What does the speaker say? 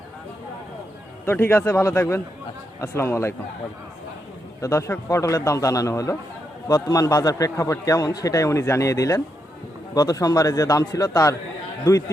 তো ঠিক আছে, ভালো থাকবেন। আসসালামু আলাইকুম। তো দর্শক, পটলের দাম জানানো হলো, বর্তমান বাজার প্রেক্ষাপট কেমন সেটাই উনি জানিয়ে দিলেন। গত সোমবারে যে দাম ছিল তার 2-3।